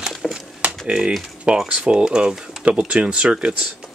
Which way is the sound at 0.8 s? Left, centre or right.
Centre.